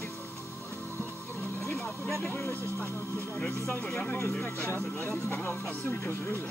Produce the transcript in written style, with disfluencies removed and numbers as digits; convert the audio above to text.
Дима, а куда ты выложишь потом все Ну это самое нормальное, кстати, согласись, когда вот так вот.